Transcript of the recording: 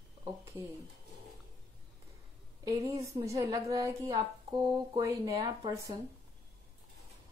Okay Aries, मुझे लग रहा है कि आपको कोई नया पर्सन।